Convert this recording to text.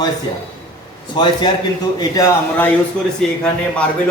6 chair, 6 chair কিন্তু এটা আমরা ইউজ করেছি এখানে মার্বেল।